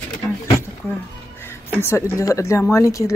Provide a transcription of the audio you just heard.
Это что такое? Для маленьких, для